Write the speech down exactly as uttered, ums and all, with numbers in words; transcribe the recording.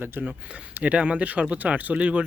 জন্য। এটা আমাদের সর্বোচ্চ আটচল্লিশ ভোল্ট।